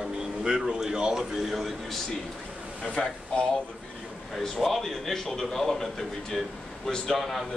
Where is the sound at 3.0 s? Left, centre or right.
Centre.